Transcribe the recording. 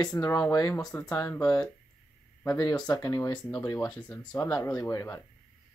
Facing the wrong way most of the time, but my videos suck anyways and nobody watches them, so I'm not really worried about it.